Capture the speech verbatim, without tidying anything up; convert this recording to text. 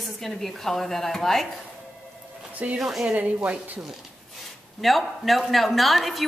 This is gonna be a color that I like. So you don't add any white to it? Nope, nope, no, not if you